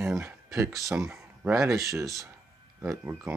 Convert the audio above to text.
And pick some radishes that we're going.